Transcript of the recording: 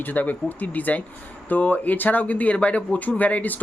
কিছু থাকবে কুর্তির ডিজাইন। তো এছাড়াও কিন্তু এর বাইরে প্রচুর ভ্যারাইটি।